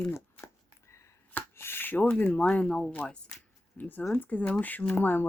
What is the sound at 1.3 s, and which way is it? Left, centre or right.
Chopping, left.